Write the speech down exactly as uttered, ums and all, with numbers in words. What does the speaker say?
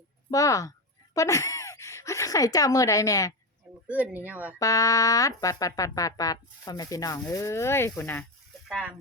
บ่เพิ่น เพิ่นให้เจ้ามื้อใดแม่ เมื่อคืนนี่ยังวะ ปาดปาดปาดปาดปาดปาดพ่อแม่พี่น้องเอ้ยคุณน่ะ ตาม